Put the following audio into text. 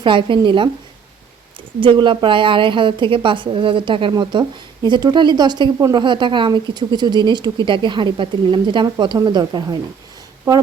Fry pan নিলাম, যেগুলো প্রায় 2500 থেকে 5000 টাকার মতো নিচে। টোটালি 10 থেকে 15 হাজার টাকার আমি কিছু কিছু জিনিস টুকিটাকি হাঁড়ি পাতিল নিলাম, যেটা আমার প্রথমে দরকার হয়নি।